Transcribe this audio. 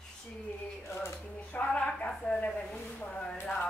Și Timișoara, ca să revenim la